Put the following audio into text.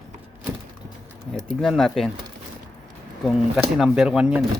Eh, tignan natin. Kung kasi number 1 yan eh.